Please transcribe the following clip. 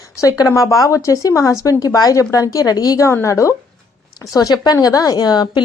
So ఇక్కడ మా బాబు వచ్చేసి మా హస్బెండ్కి బాయ్ చెప్పడానికి రెడీగా ఉన్నాడు. సో చెప్పాను కదా,